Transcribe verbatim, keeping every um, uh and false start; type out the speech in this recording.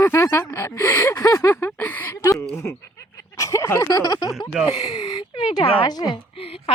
যাও। মিঠু হাসে।